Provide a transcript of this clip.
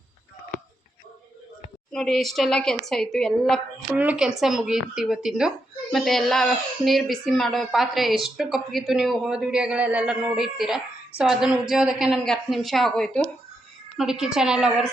ನೋಡಿ, ಇಷ್ಟೆಲ್ಲ ಕೆಲಸ ಇತ್ತು, ಎಲ್ಲ ಫುಲ್ ಕೆಲಸ ಮುಗಿಯಿತು ಇವತ್ತಿಂದು. ಮತ್ತು ಎಲ್ಲ ನೀರು ಬಿಸಿ ಮಾಡೋ ಪಾತ್ರೆ ಎಷ್ಟು ಕಪ್ಪಗಿತ್ತು, ನೀವು ಹೋದ ವಿಡಿಯೋಗಳಲ್ಲೆಲ್ಲ ನೋಡಿರ್ತೀರ. ಸೊ ಅದನ್ನು ಉಜ್ಜೋದಕ್ಕೆ ನನಗೆ 10 ನಿಮಿಷ ಆಗೋಯಿತು. ನೋಡಿ, ಕಿಚನೆಲ್ಲ.